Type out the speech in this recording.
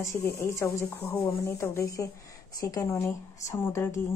ꯉꯁꯤꯒꯤ ꯑꯩ ꯆꯧꯁꯦ ꯈꯨꯍꯧ ꯑꯃꯅꯦ ꯇꯧꯗꯣꯏꯁꯦ꯫ ꯁꯤ ꯀꯩꯅꯣꯅꯤ, ꯁꯃꯨꯗ꯭ꯔꯒꯤ꯫